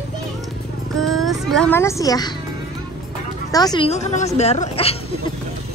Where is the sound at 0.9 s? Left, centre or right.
Centre.